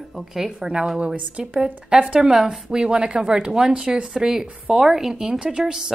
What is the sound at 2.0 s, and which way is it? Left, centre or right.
Speech, right.